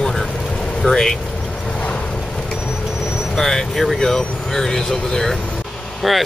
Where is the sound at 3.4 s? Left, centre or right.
Centre.